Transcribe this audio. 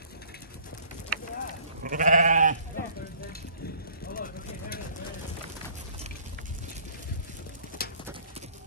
Look at that. Oh, look, okay, there it is, there it is.